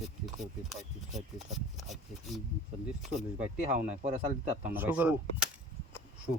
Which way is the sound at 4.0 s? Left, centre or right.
Right.